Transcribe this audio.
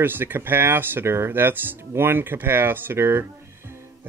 Here's the capacitor. That's one capacitor.